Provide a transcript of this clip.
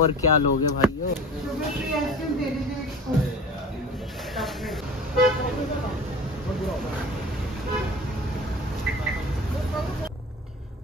और क्या लोगे भाइयों?